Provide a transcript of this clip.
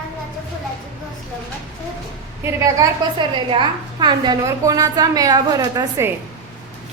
रंगाच्या फुलाची घोसलंबत होते. हिरव्यागार पसरलेल्या फांद्यांवर कोणाचा मेळा भरत असे?